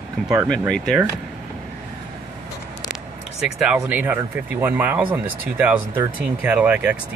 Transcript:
Compartment right there. 6,851 miles on this 2013 Cadillac XT.